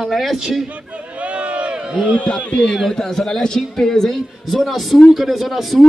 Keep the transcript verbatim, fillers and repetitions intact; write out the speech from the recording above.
Leste. Eita, pega, Zona Leste em peso, hein? Zona Sul, cadê Zona Sul?